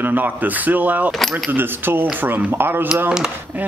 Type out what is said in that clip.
Gonna knock this seal out. Rented this tool from AutoZone.